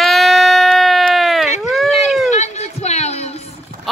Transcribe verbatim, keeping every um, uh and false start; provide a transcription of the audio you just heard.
Second place under twelves.